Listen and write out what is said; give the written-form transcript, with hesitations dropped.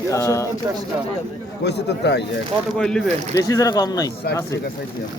কইছি তো তাই। কত করে নিবে? বেশি যারা কম নাই আছে।